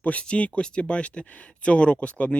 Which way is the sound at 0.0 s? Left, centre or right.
Left.